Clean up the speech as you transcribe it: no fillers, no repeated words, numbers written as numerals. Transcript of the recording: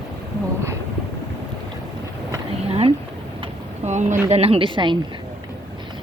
Oh. Ayan. Oh, ang ganda ng design.